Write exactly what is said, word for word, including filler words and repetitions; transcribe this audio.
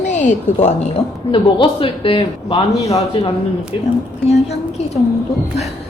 그거 아니에요? 근데 먹었을 때 많이 나진 않는 느낌? 그냥, 그냥 향기 정도?